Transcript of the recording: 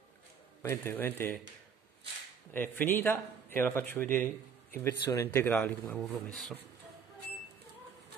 Ovviamente è finita e la faccio vedere in versione integrale come avevo promesso.